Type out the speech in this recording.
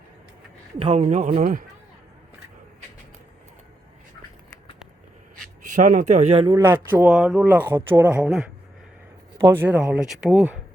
Dhau nyob qhov no na. Sab no tej zaum yog lub laj tsua, lub laj qhov tsua rau hauv na. Pob zeb rau hauv lawv tsis pub.